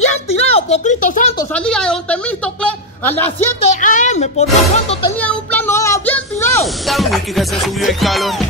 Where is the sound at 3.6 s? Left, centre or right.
Left.